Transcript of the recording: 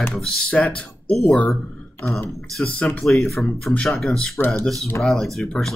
Type of set, or to simply from shotgun spread. This is what I like to do personally.